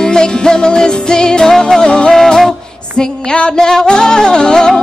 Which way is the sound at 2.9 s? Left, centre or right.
Left.